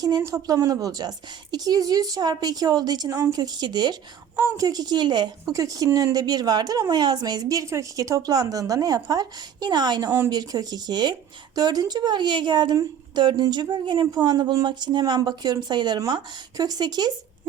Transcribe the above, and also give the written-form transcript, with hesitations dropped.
2'nin toplamını bulacağız. 200 100 çarpı 2 olduğu için 10 kök 2'dir. 10 kök 2 ile bu kök 2'nin önünde 1 vardır ama yazmayız. 1 kök 2 toplandığında ne yapar? Yine aynı 11 kök 2. Dördüncü bölgeye geldim. Dördüncü bölgenin puanı bulmak için hemen bakıyorum sayılarıma. Kök 8.